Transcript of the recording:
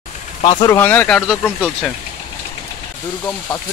পাথর ভাঙার কার্যক্রম চলছে। দুর্গম পাথর।